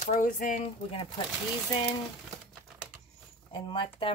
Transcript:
Frozen. We're going to put these in and let them.